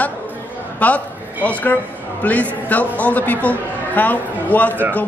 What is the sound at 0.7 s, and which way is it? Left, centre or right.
A woman's voice, centre.